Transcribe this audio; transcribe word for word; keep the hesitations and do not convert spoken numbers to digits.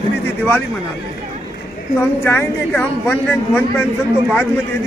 जी दिवाली मनाते हैं, तो हम चाहेंगे कि हम one rank one pension तो बाद में दे।